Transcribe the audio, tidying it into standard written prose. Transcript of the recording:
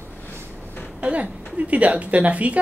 Kan? Ini tidak kita nafikan.